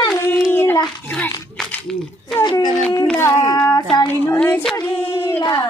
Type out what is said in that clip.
Chorila, chorila, sali nuni chorila.